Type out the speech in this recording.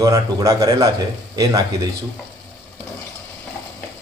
ટુકડા કરેલા છે એ નાખી દઈશું.